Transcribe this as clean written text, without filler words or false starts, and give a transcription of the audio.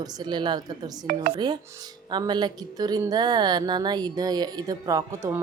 ತೋರಿಸಿರ್ಲಿಲ್ಲ, ಅದಕ್ಕೆ ತೋರ್ಸೀನಿ ನೋಡ್ರಿ. ಆಮೇಲೆ ಕಿತ್ತೂರಿಂದ ನಾನು ಇದು ಫ್ರಾಕು.